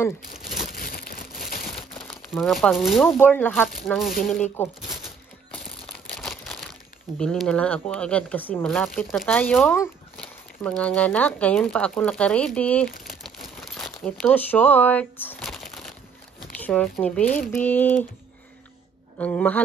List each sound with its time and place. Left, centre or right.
0.4 s crumpling: centre
0.7 s a sound: left
2.0 s speech: centre
6.1 s crumpling: centre
7.2 s speech: centre
13.0 s crumpling: centre
16.5 s speech: centre
19.1 s speech: centre